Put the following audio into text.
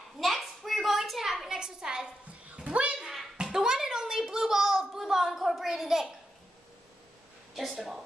Next, we're going to have an exercise with the one and only Blue Ball of Blue Ball Incorporated Inc. Just a ball.